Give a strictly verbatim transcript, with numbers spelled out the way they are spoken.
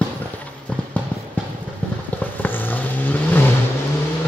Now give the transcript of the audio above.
(no speech)